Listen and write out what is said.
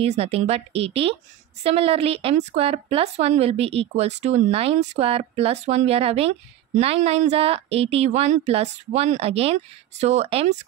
Is nothing but 80. Similarly, m square plus 1 will be equals to 9 square plus 1. We are having 9 nines are 81 plus 1 again. So m square.